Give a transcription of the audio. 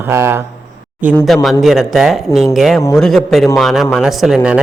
இந்த மந்திரத்தை நீங்கள் முருகப்பெருமான மனசில்.